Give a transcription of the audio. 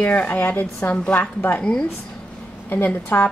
Here I added some black buttons, and then the top.